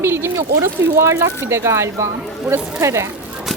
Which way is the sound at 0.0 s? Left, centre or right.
Right.